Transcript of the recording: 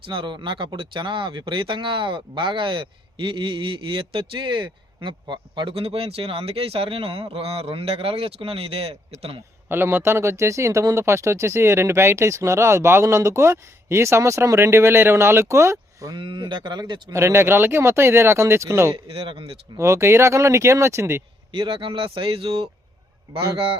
ఇచ్చినారు. నాకు అప్పుడు చాలా విపరీతంగా బాగా ఈ ఈ ఈ ఈ ఎత్తు వచ్చి ఇంకా పడుకుంది పోయింది చేను. అందుకే ఈసారి నేను 2 ఎకరాలకు తెచ్చుకున్నాను ఇదే విత్తనము. అలా మొత్తానికి వచ్చేసి ఇంతకుముందు ఫస్ట్ వచ్చేసి 2 ప్యాకెట్లు తీసుకున్నారు. అది బాగున్నందుకు ఈ సంవత్సరం 2024కు 2 ఎకరాలకు తెచ్చుకున్నాను. 2 ఎకరాలకి మొత్తం ఇదే రకం తెచ్చుకున్నావు. ఇదే రకం తెచ్చుకున్నాను. ఓకే, ఈ రకంలో నీకేం నచ్చింది? ఈ రకంలో సైజు బాగా.